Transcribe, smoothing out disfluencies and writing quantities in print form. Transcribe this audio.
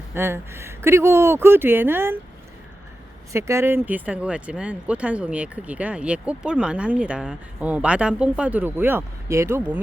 그리고 그 뒤에는 색깔은 비슷한 것 같지만 꽃 한 송이의 크기가 얘 꽃볼만 합니다. 마담 뽕빠두루고요. 얘도 몸이